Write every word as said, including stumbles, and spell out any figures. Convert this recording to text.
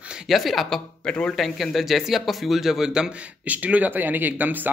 या फिर आपका पेट्रोल टैंक के अंदर जैसे ही आपका फ्यूल जो है वो एकदम स्टिल हो जाता है, यानी कि एकदम।